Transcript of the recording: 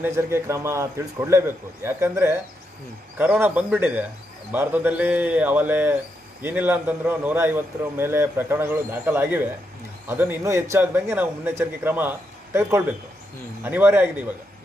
ಮುನ್ನೆಚ್ಚರಿಕೆ ಕ್ರಮ ತಿಳಿಸ್ಕೊಡ್ಲೇಬೇಕು. ಯಾಕಂದ್ರೆ ಕರೋನಾ ಬಂದ್ಬಿಟ್ಟಿದೆ ಭಾರತದಲ್ಲಿ. ಅವಲೇ ಏನಿಲ್ಲ ಅಂತಂದ್ರು 150ರ ಮೇಲೆ ಪ್ರಕರಣಗಳು ದಾಖಲಾಗಿವೆ. ಅದನ್ನು ಇನ್ನೂ ಹೆಚ್ಚಾಗ್ದಂಗೆ ನಾವು ಮುನ್ನೆಚ್ಚರಿಕೆ ಕ್ರಮ ತೆಗೆದುಕೊಳ್ಬೇಕು, ಅನಿವಾರ್ಯ ಆಗಿದೆ ಇವಾಗ.